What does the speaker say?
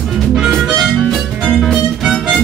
(no speech)